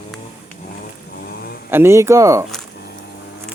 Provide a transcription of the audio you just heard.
อันนี้ก็